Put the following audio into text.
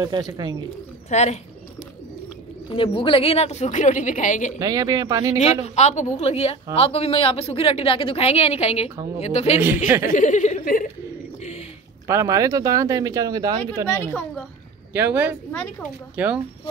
कैसे खाएंगे? सर मुझे भूख लगी ना तो सूखी रोटी भी खाएंगे। नहीं अभी मैं पानी निकालूं। आपको भूख लगी है, हाँ। आपको भी मैं यहाँ पे सूखी रोटी ला के तो खाएंगे या नहीं खाएंगे? ये तो फिर। पर हमारे तो दांत है बेचारों के, दांत भी तो नहीं है। मैं नहीं खाऊंगा। क्या हुआ? मैं नहीं खाऊंगा। क्यों?